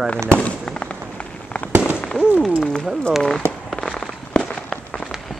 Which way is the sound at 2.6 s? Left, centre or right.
Centre.